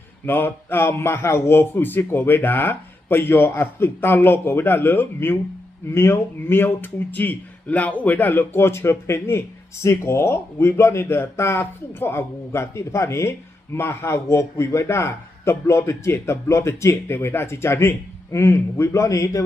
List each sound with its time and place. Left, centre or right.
0.3 s a man's voice: left